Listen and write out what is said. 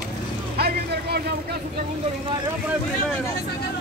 Alguien del gol a buscar su segundo lugar. Va por el primero.